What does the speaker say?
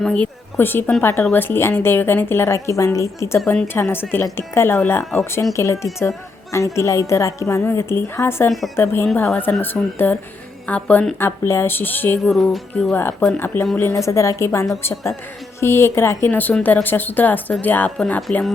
मग खुशी पण पाटावर बसली आणि देविकाने तिला राखी बांधली. तिचं पण छान असं तिला टिक्का लावला, औक्षण केलं तिचं आणि तिला इथं राखी बांधून घेतली. हा सण फक्त बहीण भावाचा नसून तर आपण आपल्या शिष्य गुरु किंवा आपण आपल्या मुलींना सुद्धा राखी बांधू शकतात. ही एक राखी नसून तर रक्षासूत्र असतं, जे आपण आपल्या.